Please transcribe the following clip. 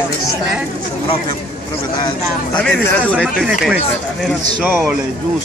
Proprio la temperatura è perfetta, il sole giusto.